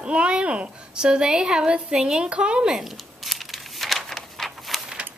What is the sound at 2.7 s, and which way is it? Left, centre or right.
Crumpling, centre.